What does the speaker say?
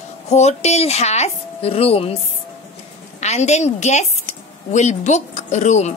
Hotel has rooms. And then guest will book room.